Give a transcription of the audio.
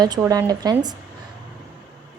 చూడండి ఫ్రెండ్స్.